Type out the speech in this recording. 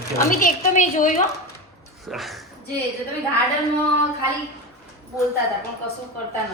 અમિત, એક તો મેં જોયું હો. જે જો તમે ગાર્ડનમાં ખાલી બોલતા હતા પણ કશું કરતા.